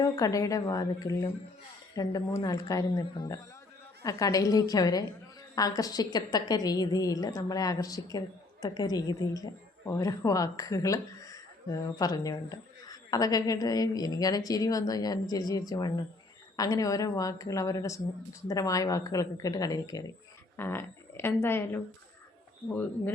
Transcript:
ഓരോ കടയുടെ വാതിൽക്കലിലും 2-3 ആൾക്കാർ നിൽപ്പുണ്ട്. ആ കടയിലേക്ക് അവരെ ആകർഷിക്കത്തക്ക രീതിയിൽ, നമ്മളെ ആകർഷിക്കത്തക്ക രീതിയിൽ ഓരോ വാക്കുകൾ പറഞ്ഞുകൊണ്ട് അതൊക്കെ കേട്ട് എനിക്കാണെങ്കിൽ ചിരി വന്നു. ഞാൻ ചിരിച്ച് ചിരിച്ച് മണ്ണ്. അങ്ങനെ ഓരോ വാക്കുകൾ, അവരുടെ സുന്ദരമായ വാക്കുകളൊക്കെ കേട്ട് കടയിൽ കയറി. എന്തായാലും. ഇങ്ങനെ.